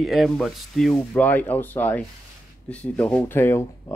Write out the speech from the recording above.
p.m. but still bright outside. This is the hotel.